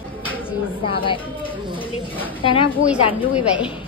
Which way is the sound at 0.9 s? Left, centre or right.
Centre.